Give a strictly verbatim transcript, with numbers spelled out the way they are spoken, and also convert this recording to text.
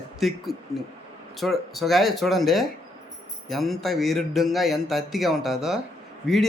తిక్కు చూ so guys చూడండి ఎంత విరుద్ధంగా ఎంత అత్తిగా ఉంటుందో వీడియో.